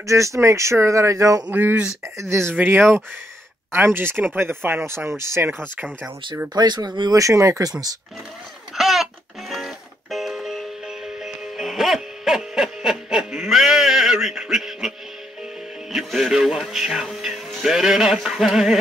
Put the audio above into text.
Just to make sure that I don't lose this video, I'm just going to play the final song, which is Santa Claus is Coming Down, which they replaced with We Wish You a Merry Christmas. Merry Christmas. You better watch out. Better not cry.